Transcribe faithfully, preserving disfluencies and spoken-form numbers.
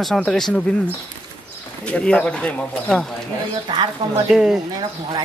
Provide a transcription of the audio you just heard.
त एकछिन उभिनु न। यतापट्टि चाहिँ म। यो ढाड कम्मर हुँदैन।